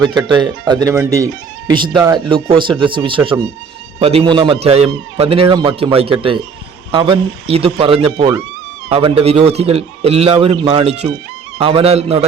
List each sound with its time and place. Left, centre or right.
0.0 s a man's voice: centre